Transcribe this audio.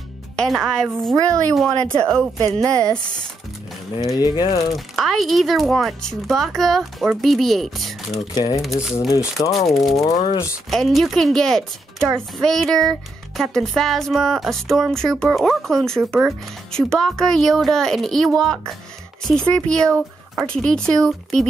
And I really wanted to open this. And there you go. I either want Chewbacca or BB-8. Okay, this is the new Star Wars. And you can get Darth Vader, Captain Phasma, a Stormtrooper or a Clone Trooper, Chewbacca, Yoda, an Ewok, C-3PO, R2-D2, BB.